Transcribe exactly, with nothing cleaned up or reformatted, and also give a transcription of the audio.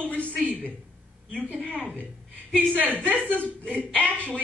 Receive it. You can have it. He says this is actually.